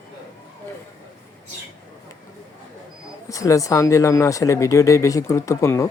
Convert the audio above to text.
আসলে সাউন্ড দিলাম না, আসলে ভিডিওটাই বেশি গুরুত্বপূর্ণ।